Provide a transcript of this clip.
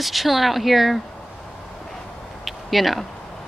Just chilling out here, you know.